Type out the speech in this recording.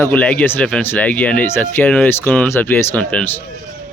నాకు లైక్ చేస్తారు friends, like చేయండి. సబ్స్క్రైబ్ చేసుకోండి, సబ్స్క్రైబ్ చేసుకోండి ఫ్రెండ్స్.